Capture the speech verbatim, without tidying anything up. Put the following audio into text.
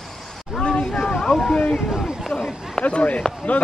You're leaving. Okay. That's Sorry. No.